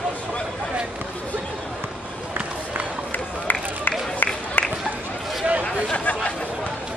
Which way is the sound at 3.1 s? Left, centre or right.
Left.